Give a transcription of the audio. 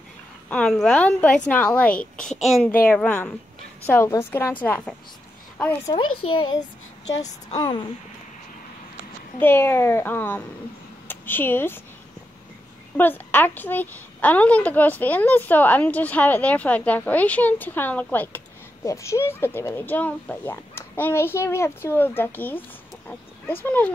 room, but it's not like in their room. So let's get on to that first. Okay, so right here is just their shoes. But it's actually, I don't think the girls fit in this, so I'm just have it there for like decoration to kind of look like they have shoes, but they really don't. But yeah. Then right here we have two little duckies. This one does